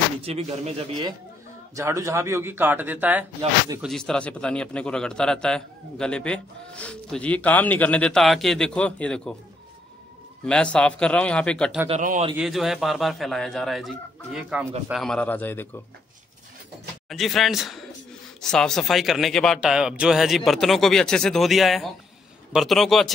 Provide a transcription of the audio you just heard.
नीचे भी घर में जब ये झाड़ू जहाँ भी होगी काट देता है, या फिर देखो जी इस तरह से पता नहीं अपने को रगड़ता रहता है गले पे, तो जी ये काम नहीं करने देता। आके देखो, ये देखो मैं साफ कर रहा हूँ, यहाँ पे इकट्ठा कर रहा हूँ, और ये जो है बार बार फैलाया जा रहा है जी। ये काम करता है हमारा राजा, ये देखो। हाँ जी फ्रेंड्स, साफ सफाई करने के बाद अब जो है जी बर्तनों को भी अच्छे से धो दिया है। बर्तनों को अच्छे।